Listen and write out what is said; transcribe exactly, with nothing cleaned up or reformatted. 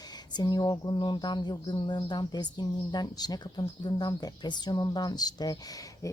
Senin yorgunluğundan, yılgınlığından, bezginliğinden, içine kapanıklığından, depresyonundan, işte.